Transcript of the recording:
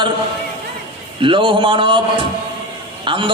লৌহ মানব।